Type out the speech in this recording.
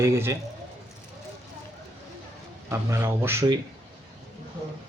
হয়ে গেছে। আপনারা অবশ্যই।